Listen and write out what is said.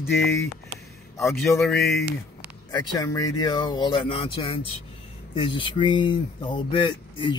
Auxiliary, XM radio, all that nonsense. There's a screen, the whole bit. Is